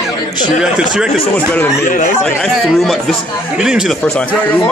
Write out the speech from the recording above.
She reacted so much better than me. Like I threw my this. You didn't even see the first time. I threw.